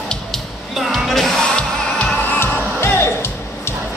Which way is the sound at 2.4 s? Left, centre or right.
Left.